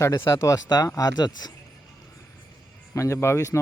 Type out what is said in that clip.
7:30 वाजता आजच म्हणजे 22.